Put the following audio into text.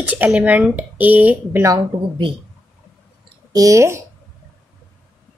Each element A belong to B. A.